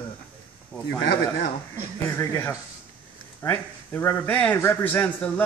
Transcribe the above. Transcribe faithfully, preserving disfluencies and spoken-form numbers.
We'll find You have it out. now. Here we go. All right, the rubber band represents the love.